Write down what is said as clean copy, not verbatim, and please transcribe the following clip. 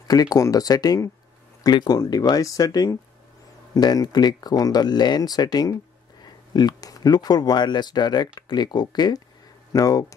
Click on the setting, click on device setting, then click on the LAN setting, look for wireless direct, click OK. Now